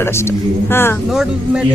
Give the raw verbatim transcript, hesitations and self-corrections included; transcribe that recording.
ಹಾ. ನೋಡಿದ್ಮೇಲೆ.